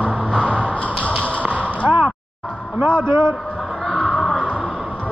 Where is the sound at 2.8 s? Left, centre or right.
Right.